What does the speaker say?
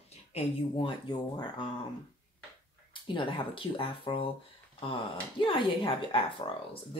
and you want your, you know, to have a cute afro. You know how you have your afros.